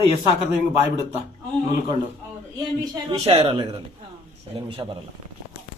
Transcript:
S ಹಾಕಿದ್ರೆ ಹಿಂಗೆ ಬಾಯ್ ಬಿಡುತ್ತಾ ನುಲ್ಕೊಂಡು. ಹೌದು, ಏನ್ ವಿಷಯ? ವಿಷ ಇರಲ್ಲ ಇದರಲ್ಲಿ, ಅದೇನು ವಿಷ ಬರಲ್ಲ.